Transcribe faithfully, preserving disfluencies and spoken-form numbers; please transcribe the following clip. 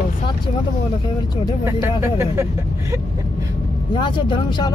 सच मत बोल, केवल झूठे बोली रहा। यहाँ से धर्मशाला।